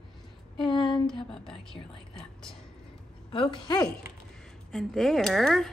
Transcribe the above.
And how about back here like that? Okay, and there.